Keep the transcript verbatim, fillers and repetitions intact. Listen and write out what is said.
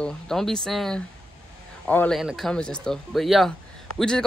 Don't be saying all that in the comments and stuff. But yeah, we just